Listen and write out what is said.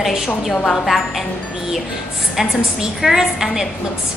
That I showed you a while back and some sneakers, and it looks